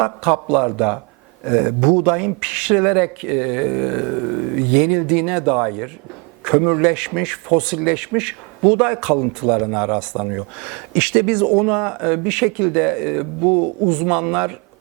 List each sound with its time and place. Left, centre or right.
0.0 s speech: centre
1.5 s speech: right